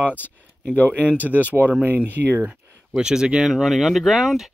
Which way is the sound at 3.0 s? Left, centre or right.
Centre.